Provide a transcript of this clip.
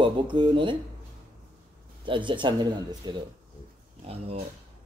は僕のね、チャンネルなんですけど、